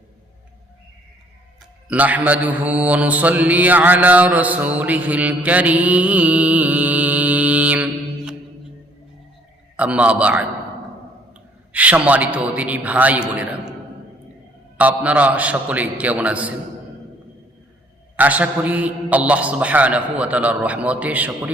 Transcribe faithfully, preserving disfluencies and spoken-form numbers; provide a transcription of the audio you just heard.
نحمده ونصلي على رسوله الكريم. أما بعد. সম্মানিত দিনী ভাই বোনেরা, আপনারা সকলে কেমন আছেন? আশা করি আল্লাহ সুবহানাহু ওয়া তাআলার রহমতে সকলে।